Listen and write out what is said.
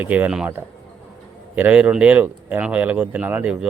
అనమాట. 22 ఏళ్ళు ఎలాగొద్దునాలంటే ఇప్పుడు.